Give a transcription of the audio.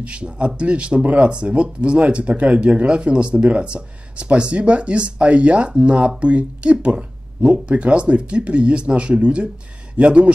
Отлично, отлично, братцы. Вот вы знаете, такая география у нас набирается. Спасибо из Айя-Напы, Кипр. Ну, прекрасно, и в Кипре есть наши люди. Я думаю,